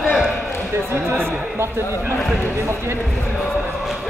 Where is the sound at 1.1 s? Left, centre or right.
Right.